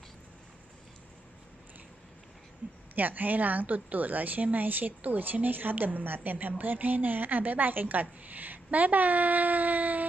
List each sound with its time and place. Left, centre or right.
2.9 s speech: right